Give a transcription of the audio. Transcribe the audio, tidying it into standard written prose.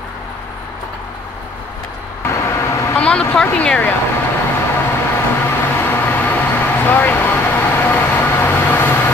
I'm on the parking area. Sorry, Mom.